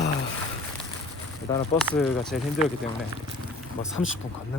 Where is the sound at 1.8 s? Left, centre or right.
Centre.